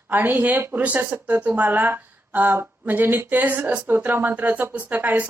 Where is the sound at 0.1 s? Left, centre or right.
Right.